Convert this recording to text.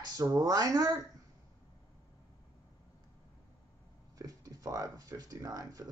Reinhart. 55 of 59 for the